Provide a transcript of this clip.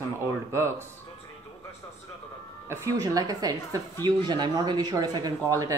Some old books. A fusion, like I said, it's a fusion. I'm not really sure if I can call it